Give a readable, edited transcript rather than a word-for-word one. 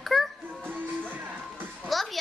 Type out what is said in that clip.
Love you.